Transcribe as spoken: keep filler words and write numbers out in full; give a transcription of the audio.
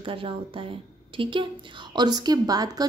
कर रहा होता है, ठीक है। और उसके बाद का।